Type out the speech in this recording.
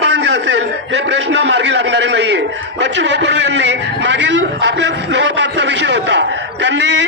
जे असेल हे प्रश्न मार्गी लागणारे नाहीये. बच्चू भाऊ कडू यांनी मागील आपल्या जवळपासचा विषय होता, त्यांनी.